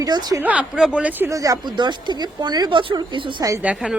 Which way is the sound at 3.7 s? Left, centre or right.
Centre.